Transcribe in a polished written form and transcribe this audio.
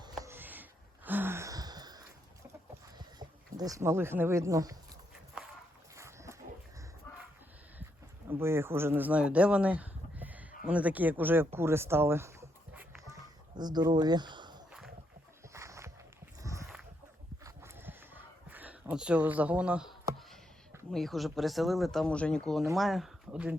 Десь малих не видно. Або я їх вже не знаю, де вони. Вони такі, як уже як кури стали. Здорові. От цього загона ми їх вже переселили, там уже нікого немає. Один.